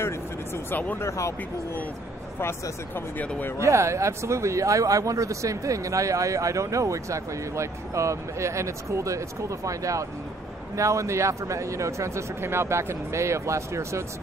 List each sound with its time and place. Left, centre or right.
0.7 s speech: left
0.9 s speech: left
3.5 s speech: right